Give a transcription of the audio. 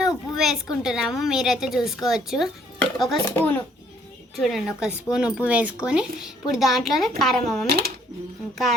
ఉప్పు వేసుకుంటున్నాము, మీరైతే చూసుకోవచ్చు. ఒక స్పూను చూడండి, ఒక స్పూన్ ఉప్పు వేసుకొని ఇప్పుడు దాంట్లోనే కారం మమ్మీ. కారం.